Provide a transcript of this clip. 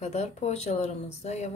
Kadar poğaçalarımız da yavaş.